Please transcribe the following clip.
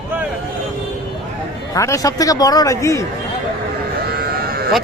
হাটের সব থেকে বড় নাকি? কত?